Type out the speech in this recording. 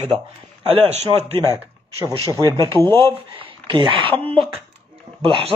وحده. علاش؟ شنو غتدي معاك؟ شوفوا شوفوا يا بنات، ال love كيحمق بالحجر.